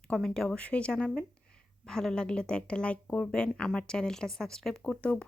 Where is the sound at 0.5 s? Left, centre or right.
Left.